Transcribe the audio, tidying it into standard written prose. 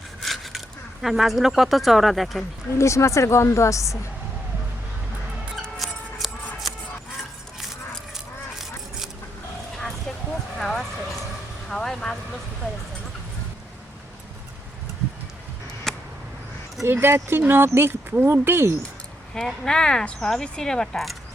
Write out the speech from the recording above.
আর মাছগুলো কত চওড়া দেখেন, ইলিশ মাছের গন্ধ আসছে। আজকে খুব হাওয়া ছেড়েছে, হাওয়ায় মাছগুলো শুকায় যাচ্ছে না। এটা কি নদীর পুডি? হ্যাঁ, না সবই চিড়ে বাটা।